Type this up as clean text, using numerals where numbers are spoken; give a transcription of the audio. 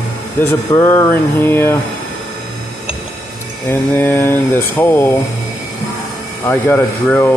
There's a burr in here, and then this hole I got to drill.